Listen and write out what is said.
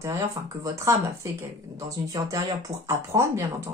Enfin que votre âme a fait dans une vie antérieure pour apprendre, bien entendu.